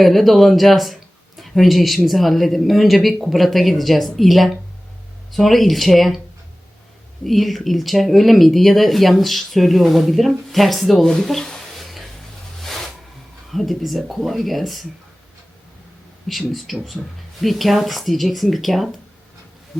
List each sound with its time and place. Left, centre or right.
0.0 s speech: centre
7.3 s speech: centre
12.6 s a sound: centre
13.5 s speech: centre
16.3 s speech: centre